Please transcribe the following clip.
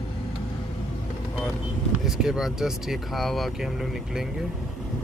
और इसके बाद जस्ट ये खा हुआ के हम लोग निकलेंगे।